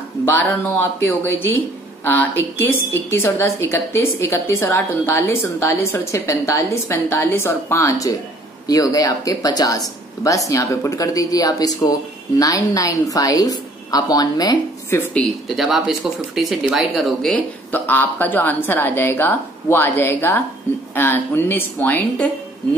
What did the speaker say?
12 9 आपके हो गए जी 21, 21 और 10 31, 31 और 8 39, 39 और 6 45, 45 और 5 ये हो गए आपके 50। तो बस यहाँ पे पुट कर दीजिए आप इसको 995 अपॉन में 50। तो जब आप इसको 50 से डिवाइड करोगे तो आपका जो आंसर आ जाएगा वो आ जाएगा 19.